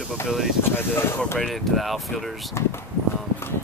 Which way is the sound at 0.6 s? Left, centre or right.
Left.